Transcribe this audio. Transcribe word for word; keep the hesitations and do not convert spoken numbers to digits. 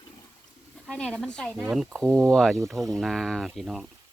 ภายในแต่มันไก่นะ สวนครัวอยู่ทุ่งนาพี่น้อง